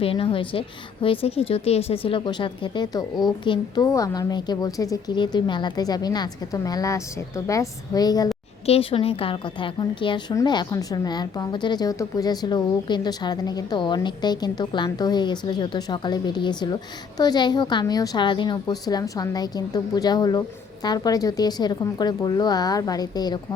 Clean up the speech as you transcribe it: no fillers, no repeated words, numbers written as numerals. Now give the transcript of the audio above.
বেরোনো হয়েছে। হয়েছে কি, জ্যোতি এসেছিলো প্রসাদ খেতে, তো ও কিন্তু আমার মেয়েকে বলছে যে কিরে তুই মেলাতে যাবি না, আজকে তো মেলা আসছে। তো ব্যাস হয়ে গেল। কে শোনে কার কথা, এখন কি আর শুনবে, এখন শুনবে না। আর পঙ্কজের যেহেতু পূজা ছিল, ও কিন্তু সারাদিনে কিন্তু অনেকটাই কিন্তু ক্লান্ত হয়ে গেছিলো, যেহেতু সকালে বেরিয়েছিল। তো যাই হোক, আমিও সারাদিন উপোস ছিলাম, সন্ধ্যায় কিন্তু পূজা হলো। তারপরে জ্যোতি এসে এরকম করে বললো, আর বাড়িতে এরকম।